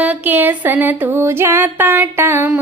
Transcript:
केसन तुझ्या ताटा.